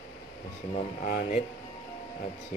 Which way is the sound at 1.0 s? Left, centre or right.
Left.